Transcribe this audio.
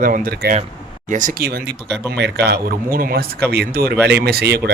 தான் வந்திருக்கேன். எசக்கி வந்து இப்போ கர்ப்பமாக இருக்கா, ஒரு 3 மாதத்துக்கு அவள் எந்த ஒரு வேலையுமே செய்யக்கூடாது.